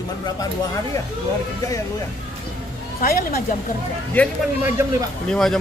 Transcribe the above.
Cuman berapa? 2 hari ya? 2 hari kerja ya lu ya? Saya 5 jam kerja. Dia cuma 5 jam nih, Pak. 5 jam.